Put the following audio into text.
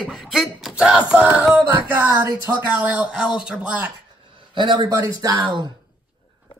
Kinshasa! Oh my God, he took out Aleister Black. And everybody's down.